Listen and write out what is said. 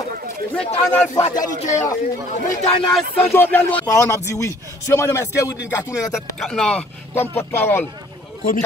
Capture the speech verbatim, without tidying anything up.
Mais canal fraternité, mais canal sans Jovenel. Parole m'a dit oui. Si je demande est-ce que Wideline ka tourner dans tête non comme porte-parole.